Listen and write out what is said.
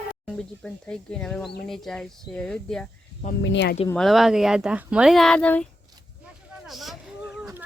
બીજી પણ થઈ ગઈ ને હવે મમ્મીને જાય છે અયોધ્યા. મમ્મીને આજે મળવા ગયા હતા. મળીને આવ્યા તમે?